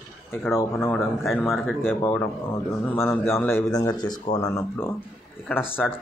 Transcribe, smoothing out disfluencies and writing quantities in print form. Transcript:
ఇక్కడ ఓపెన్ అవ్వడం, Kine market cap అవ్వడం అవుతుంది. మనం దానిలో ఏ విధంగా చేసుకోవాలన్నప్పుడు ఇక్కడ సెర్చ్.